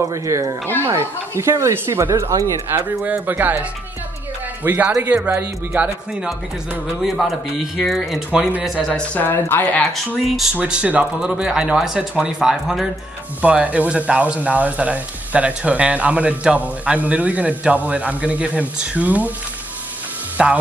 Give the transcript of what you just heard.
Over here. Oh my, you can't really see, but there's onion everywhere. But guys, we got to get ready. We got to clean up because they're literally about to be here in 20 minutes. As I said, I actually switched it up a little bit. I know I said 2,500, but it was $1,000 that I took, and I'm going to double it. I'm literally going to double it. I'm going to give him $2,000.